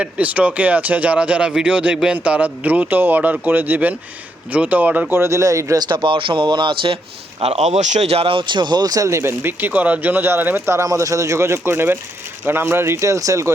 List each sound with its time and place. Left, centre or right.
0.0 s speech: centre
5.1 s speech: right
5.8 s speech: right
8.4 s speech: right
9.0 s speech: right